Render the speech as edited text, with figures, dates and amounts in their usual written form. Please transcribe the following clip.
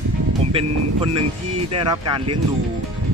ผมเป็นคนหนึ่งที่ได้รับการเลี้ยงดู